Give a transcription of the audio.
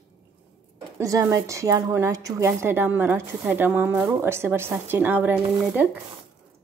ዘመድ ያልሆናችሁ ያልተዳመራችሁ ተደማመሩ። እርስ በርሳችን አብረን እንደግ።